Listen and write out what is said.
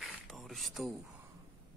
Toristo.